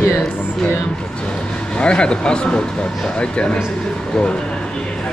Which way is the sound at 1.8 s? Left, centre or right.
Left.